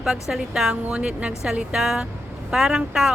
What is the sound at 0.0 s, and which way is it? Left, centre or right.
Speech, centre.